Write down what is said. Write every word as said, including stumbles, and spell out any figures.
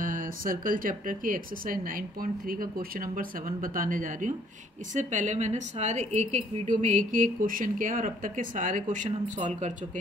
Circle chapter की exercise nine point three का question number seven बताने जा रही हूँ। इससे पहले मैंने सारे एक एक वीडियो में एक ही एक क्वेश्चन किया और अब तक के सारे क्वेश्चन हम सॉल्व कर चुके हैं।